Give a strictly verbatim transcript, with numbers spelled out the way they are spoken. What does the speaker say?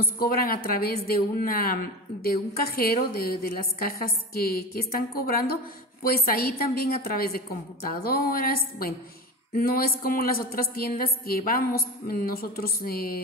Nos cobran a través de una, de un cajero, de, de las cajas que, que están cobrando, pues ahí también a través de computadoras. Bueno, no es como las otras tiendas que vamos nosotros. Eh,